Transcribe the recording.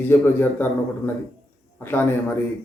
బీజేపీలో చేరతారని ఒకటి ఉన్నది. అట్లానే మరి.